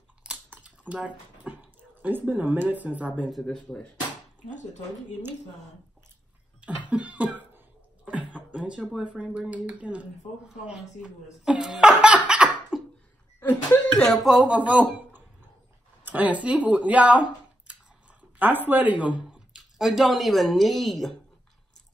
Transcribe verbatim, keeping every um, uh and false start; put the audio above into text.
Like, it's been a minute since I've been to this place. I should have told you get me some. Ain't your boyfriend bringing you dinner? And four for four on seafood is She said four for four. And seafood, y'all, I swear to you, it don't even need.